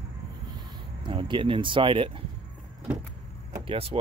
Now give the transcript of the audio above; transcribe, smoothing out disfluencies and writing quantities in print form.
Now getting inside it, guess what?